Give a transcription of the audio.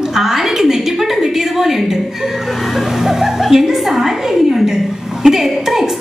ആനയ്ക്ക് നെറ്റിപ്പട്ടം കിട്ടിയതുപോലെയുണ്ട്. എന്റെ സാരി എങ്ങനെയുണ്ട്? ഇത് എത്ര?